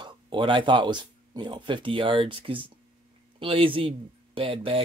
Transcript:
What I thought was, 50 yards, because lazy, bad back.